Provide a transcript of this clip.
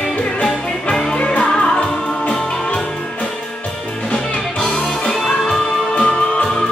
You let me make it up.